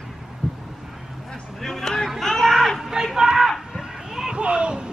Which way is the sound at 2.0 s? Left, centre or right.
Centre.